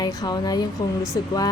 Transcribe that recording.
เขานะยังคงรู้สึกว่า